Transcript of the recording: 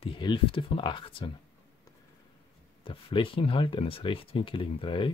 Die Hälfte von 18. Der Flächeninhalt eines rechtwinkeligen Dreiecks.